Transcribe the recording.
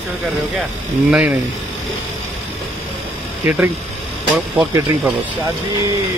कर रहे हो क्या? नहीं, catering, for catering purpose. शादी।